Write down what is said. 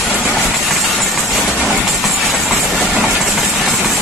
(no speech)